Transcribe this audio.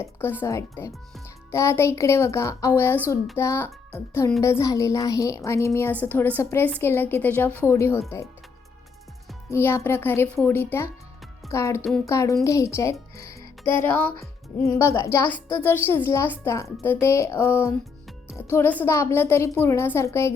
कसं वाटतंय. तर आता इकडे बघा, आवळासुद्धा थंड झालेला आहे आणि मी असं थोडंसं प्रेस केलं की त्याच्या फोडी होत आहेत. या प्रकारे फोडी त्या काढून काढून घ्यायच्या आहेत. तर बघा, जास्त जर शिजला असता तर ते थोडंसं दाबलं तरी पुरणासारखं.